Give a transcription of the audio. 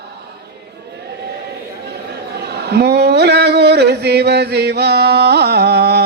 மூலகுரு Shiva Siva.